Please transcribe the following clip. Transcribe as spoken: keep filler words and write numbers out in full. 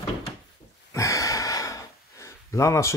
Dla naszych